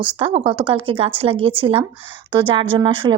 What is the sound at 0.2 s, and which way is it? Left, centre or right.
A woman's voice, right.